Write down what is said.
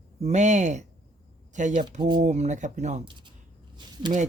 แม่ชัยภูมินะครับพี่น้อง แม่